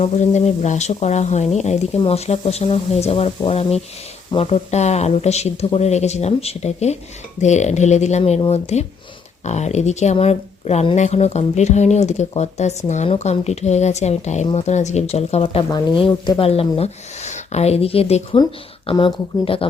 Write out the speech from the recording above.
পর্যন্ত আমি ব্রাশও করা হয়নি। আর এদিকে মশলা কষানো হয়ে যাওয়ার পর আমি মটরটা আর আলুটা সিদ্ধ করে রেখেছিলাম, সেটাকে ঢেলে দিলাম এর মধ্যে। আর এদিকে আমার রান্না এখনও কমপ্লিট হয়নি, ওদিকে কর্তার স্নানও কমপ্লিট হয়ে গেছে। আমি টাইম মতন আজকে জলখাবারটা বানিয়েই উঠতে পারলাম না। আর এদিকে দেখুন আমার ঘুগনিটা।